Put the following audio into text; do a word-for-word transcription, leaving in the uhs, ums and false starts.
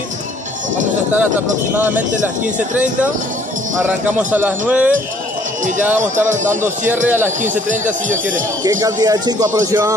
Vamos a estar hasta aproximadamente las quince treinta, arrancamos a las nueve y ya vamos a estar dando cierre a las quince treinta si Dios quiere. ¿Qué cantidad de chicos aproximadamente?